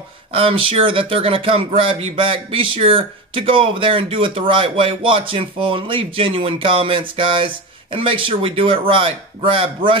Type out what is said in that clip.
I'm sure that they're going to come grab you back. Be sure to go over there and do it the right way. Watch in full and leave genuine comments, guys. And make sure we do it right. Grab Rush.